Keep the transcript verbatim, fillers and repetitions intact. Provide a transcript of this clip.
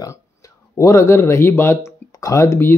और अगर रही बात खाद बीज।